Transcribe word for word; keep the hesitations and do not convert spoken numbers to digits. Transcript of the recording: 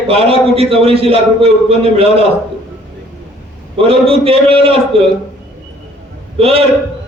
बारा कोटी चौऱ्याऐंशी लाख रुपये उत्पन्न मिळालं असतं, परंतु ते मिळालं असतं तर.